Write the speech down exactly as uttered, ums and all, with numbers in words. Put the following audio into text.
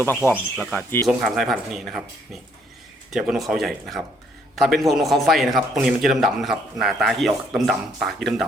มาพร้อมแล้วก็จีสมขามสายพันธุ์นี่นะครับนี่ เทียบกับนกเขาใหญ่นะครับ ถ้าเป็นพวกนกเขาไฟนะครับพวกนี้มันจะดำๆนะครับหน้าตาที่ออกดำๆปากที่ดำ